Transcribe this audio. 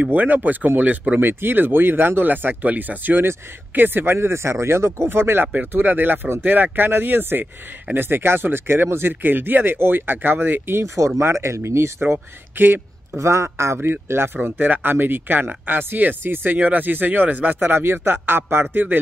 Y bueno, pues como les prometí, les voy a ir dando las actualizaciones que se van a ir desarrollando conforme la apertura de la frontera canadiense. En este caso, les queremos decir que el día de hoy acaba de informar el ministro que va a abrir la frontera americana. Así es, sí, señoras y señores, va a estar abierta a partir del